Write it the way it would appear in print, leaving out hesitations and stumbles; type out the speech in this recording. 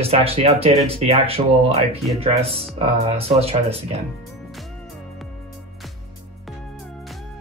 Just actually updated to the actual IP address. So let's try this again.